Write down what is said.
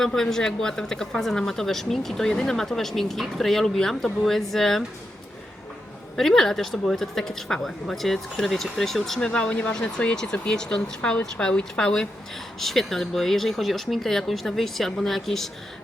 Wam powiem, że jak była tam taka faza na matowe szminki, to jedyne matowe szminki, które ja lubiłam, to były z Rimmela też to były to te takie trwałe, macie, które wiecie, które się utrzymywały, nieważne co jecie, co pijecie, to one trwały, trwały i trwały. Świetne one były. Jeżeli chodzi o szminkę jakąś na wyjście albo na jakieś